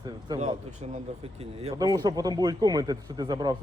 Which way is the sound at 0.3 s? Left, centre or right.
Right.